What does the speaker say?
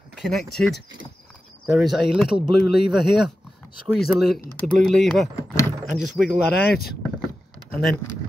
Connected. There is a little blue lever here. Squeeze the blue lever and just wiggle that out, and then